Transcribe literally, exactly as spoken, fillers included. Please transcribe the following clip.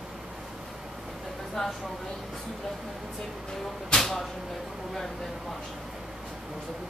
Da ga znaš, ovoga, i sutra na koncertu da ju opet namažem, da je to pogledam da je namažem. Možda bi.